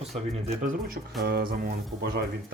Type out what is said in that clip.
Він іде без ручок, замовник побажав, він.